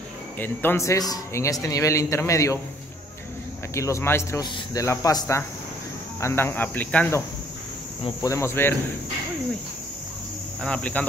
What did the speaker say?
Entonces, en este nivel intermedio, aquí los maestros de la pasta andan aplicando, como podemos ver, andan aplicando.